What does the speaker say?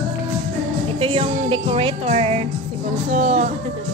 Ito yung decorator, si Bunso.